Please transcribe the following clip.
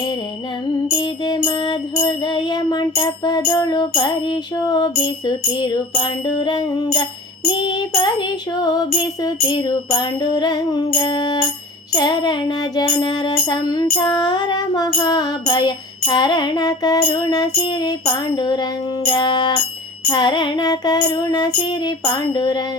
ನಂಬಿದೆ ಮಧುದಯ ಮಂಟಪದೊಳು ಪರಿಶೋಭಿಸುತ್ತಿರು ಪಾಂಡುರಂಗ, ನೀ ಪರಿಶೋಭಿಸುತ್ತಿರು ಪಾಂಡುರಂಗ. ಶರಣ ಜನರ ಸಂಸಾರ ಮಹಾಭಯ ಹರಣ ಕರುಣ ಸಿರಿ ಪಾಂಡುರಂಗ, ಹರಣ ಕರುಣ ಸಿರಿ ಪಾಂಡುರಂಗ.